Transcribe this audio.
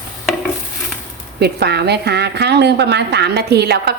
ปิดฝาไว้ค่ะ ครั้งหนึ่งประมาณ 3 นาทีเราก็